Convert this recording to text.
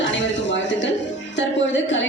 அனைவருக்கும் வாழ்த்துக்கள். தற்பொழுது கலை.